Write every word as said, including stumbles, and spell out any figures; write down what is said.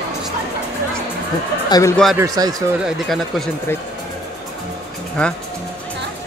I will go other side so I cannot concentrate. Huh?